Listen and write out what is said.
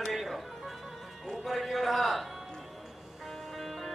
देख रहा हूं, ऊपर की ओर हाथ।